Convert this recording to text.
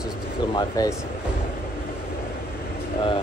To film my face.